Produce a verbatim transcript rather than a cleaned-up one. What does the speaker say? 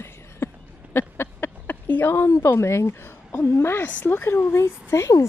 Yarn bombing en masse. Look at all these things.